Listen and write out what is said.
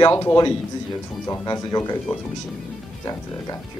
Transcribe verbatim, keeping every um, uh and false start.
不要脱离自己的初衷，但是又可以做出新意，这样子的感觉。